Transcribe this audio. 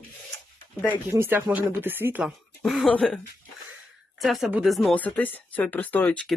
В деяких місцях може не бути світла, але це все буде зноситись. Цієї пристроєчки.